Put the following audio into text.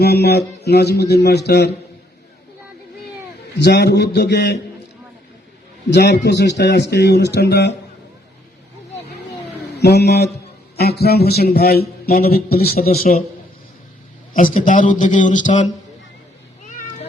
Mohammad Nazimuddin master, যার উদ্যোগে, যার প্রচেষ্টায় আজকে এই অনুষ্ঠানটা, মোহাম্মদ আকরাম হোসেন ভাই, মানবিক পুলিশ সদস্য, আজকে তার উদ্যোগে অনুষ্ঠান।